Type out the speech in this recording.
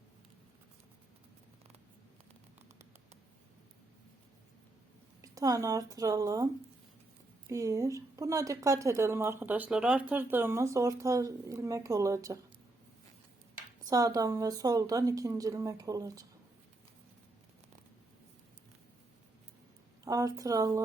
Bir tane artıralım. Bir. Buna dikkat edelim arkadaşlar. Artırdığımız orta ilmek olacak. Sağdan ve soldan ikinci ilmek olacak. Artıralım.